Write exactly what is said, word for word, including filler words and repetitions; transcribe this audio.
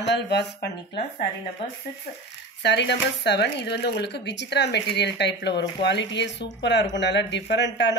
Normal wash பண்ணிக்கலாம். Saree number six. Saree number seven. இது வந்து உங்களுக்கு விசித்ரா மெட்டீரியல் டைப்பில் வரும். குவாலிட்டியே சூப்பராக இருக்கும். நல்லா டிஃப்ரெண்ட்டான.